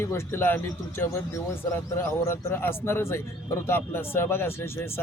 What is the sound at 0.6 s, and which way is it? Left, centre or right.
Speech, left.